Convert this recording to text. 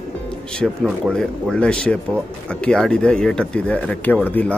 Shape ನೋಡ್ಕೊಳ್ಳಿ, ಒಳ್ಳೆ shape. ಅಕ್ಕಿ ಆಡಿದೆ, ಏಟತ್ತಿದೆ, ರೆಕ್ಕೆ ಹೊಡೆದಿಲ್ಲ.